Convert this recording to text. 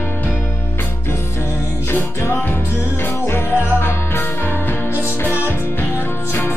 The things you don't do well, it's not.